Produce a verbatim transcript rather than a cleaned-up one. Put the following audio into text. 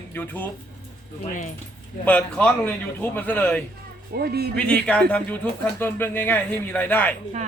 YouTube เปิดคอร์สโรงเรียน YouTube มาซะเลย โอ้ยดี วิธีการทำ YouTube ขั้นต้นเบื้องง่าย ๆ ให้มีรายได้ ค่ะ